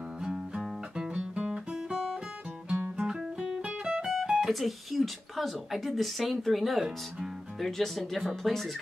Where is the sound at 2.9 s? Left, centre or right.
Centre.